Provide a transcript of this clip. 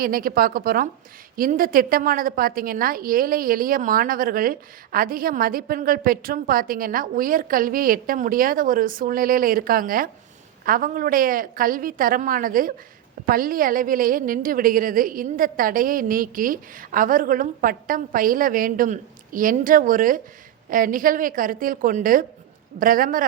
இன்றைக்கி பார்க்க போகிறோம். இந்த திட்டமானது பார்த்திங்கன்னா ஏழை எளிய மாணவர்கள் அதிக மதிப்பெண்கள் பெற்றும் பார்த்திங்கன்னா உயர்கல்வியை எட்ட முடியாத ஒரு சூழ்நிலையில் இருக்காங்க. அவங்களுடைய கல்வி தரமானது பள்ளி அளவிலேயே நின்று விடுகிறது. இந்த தடையை நீக்கி அவர்களும் பட்டம் பயில வேண்டும் என்ற ஒரு நிகழ்வை கருத்தில் கொண்டு பிரதமர்.